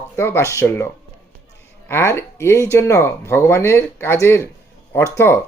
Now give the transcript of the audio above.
ভক্ত বাৎসল্য। আর এই জন্য ভগবানের কাজের অর্থ।